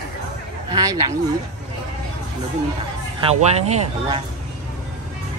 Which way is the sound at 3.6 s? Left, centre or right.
Right.